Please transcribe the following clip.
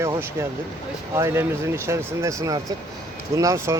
Hoş geldin. Ailemizin içerisindesin artık. Bundan sonra.